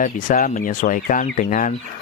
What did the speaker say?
Bisa menyesuaikan dengan